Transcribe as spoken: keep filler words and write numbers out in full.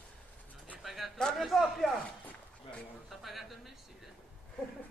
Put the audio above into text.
Non gli hai pagato Cambio coppia! Non ti ha pagato il mensile?